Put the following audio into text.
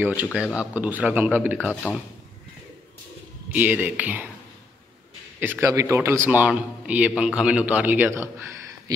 हो चुका है। मैं आपको दूसरा कमरा भी दिखाता हूँ। ये देखें, इसका भी टोटल सामान, ये पंखा मैंने उतार लिया था।